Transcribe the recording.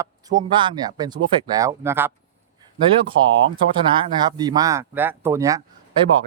ช่วงล่างเนี่ยเป็น Superflex แล้วนะครับ ในเรื่องของสมรรถนะนะครับดีมากและตัวเนี้ยไปบอก